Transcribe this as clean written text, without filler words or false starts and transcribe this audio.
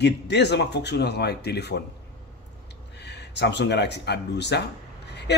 Gen 2 zan m ap fonksyone ansanm avèk telefòn Samsung Galaxy A12 sa. E.